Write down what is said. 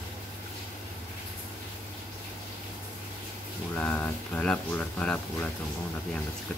Ulat balap, ular balap, ulat jongkong, tapi yang kecil-kecil.